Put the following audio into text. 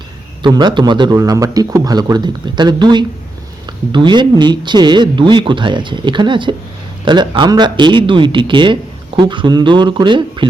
তোমরা তোমাদের রোল নাম্বারটি খুব ভালো করে দেখবে। তাহলে 2, দুইয়ের নিচে 2 কোথায় আছে? এখানে আছে। তাহলে আমরা এই দুইটিকে খুব সুন্দর করে ফিল